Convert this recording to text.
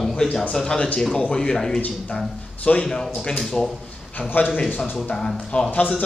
我们会假设它的结构会越来越简单，所以呢，我跟你说，很快就可以算出答案。好，它是这。